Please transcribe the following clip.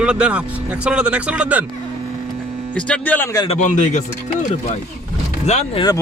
দেন, accelerator দেন, accelerator দেন, start দিয়ে লান, গাড়িটা বন্ধ হয়ে গেছে। তোরে ভাই যান, এটা।